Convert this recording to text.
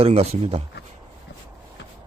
것 같습니다.